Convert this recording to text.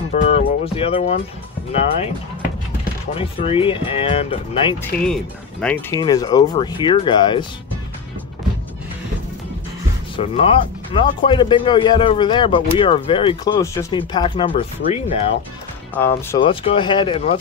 What was the other one? 9, 23, and 19. 19 is over here, guys. So not quite a bingo yet over there, but we are very close. Just need pack number 3 now. So let's go ahead and let's